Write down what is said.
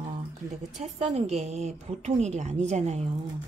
근데 그 채 써는 게 보통 일이 아니잖아요.